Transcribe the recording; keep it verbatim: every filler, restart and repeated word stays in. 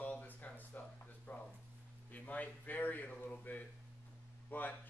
Solve this kind of stuff, this problem. It might vary it a little bit, but.